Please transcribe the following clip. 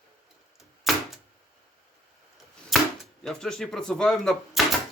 Ja wcześniej pracowałem na...